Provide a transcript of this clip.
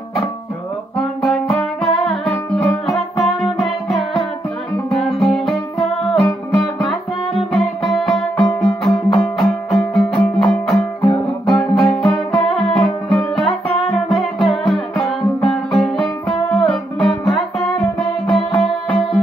چوپان بچگک توله سر می‌کرد، اندر دل صبح نغمه سر می‌کرد. چوپان بچگک توله سر می‌کرد، اندر دل صبح نغمه سر می‌کرد.